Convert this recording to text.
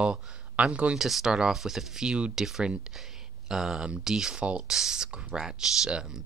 I'm going to start off with a few different default Scratch.